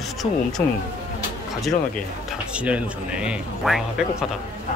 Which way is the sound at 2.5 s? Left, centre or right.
Centre.